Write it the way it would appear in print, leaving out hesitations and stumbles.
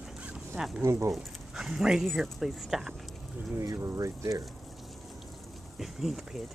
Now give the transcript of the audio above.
Stop. Boom. I'm right here. Please stop. I knew you were right there. You need to pay attention.